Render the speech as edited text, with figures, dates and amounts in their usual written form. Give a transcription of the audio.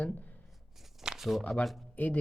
তো আবার এই।